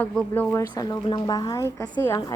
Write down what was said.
Pagbo-blower sa loob ng bahay kasi ang